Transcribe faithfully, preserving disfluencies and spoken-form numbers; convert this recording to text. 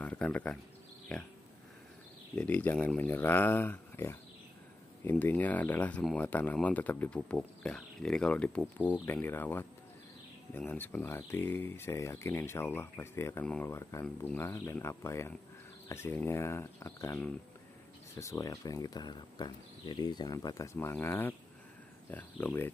Rekan-rekan ya. Jadi jangan menyerah ya. Intinya adalah semua tanaman tetap dipupuk ya. Jadi kalau dipupuk dan dirawat dengan sepenuh hati, saya yakin insya Allah pasti akan mengeluarkan bunga dan apa yang hasilnya akan sesuai apa yang kita harapkan. Jadi jangan patah semangat ya. Dombe.